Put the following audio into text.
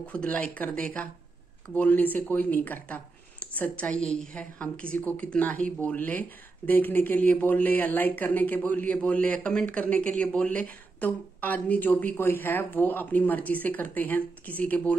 खुद लाइक कर देगा, बोलने से कोई नहीं करता। सच्चाई यही है, हम किसी को कितना ही बोल ले, देखने के लिए बोल ले या लाइक करने के लिए बोल ले या कमेंट करने के लिए बोल ले, तो आदमी जो भी कोई है वो अपनी मर्जी से करते हैं, किसी के बोल।